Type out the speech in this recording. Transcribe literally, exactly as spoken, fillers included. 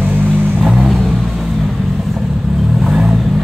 (no speech)